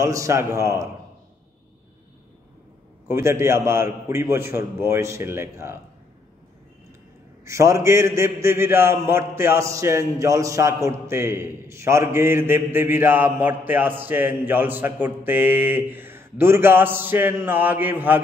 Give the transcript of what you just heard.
জলসাঘর কবিতাটি আবার 20 বছর বয়সের লেখা। স্বর্গের দেবদেবীরা মর্তে আসছেন জলসা করতে, স্বর্গের দেবদেবীরা মর্তে আসছেন জলসা করতে, দুর্গা আসছেন আগে ভাগে।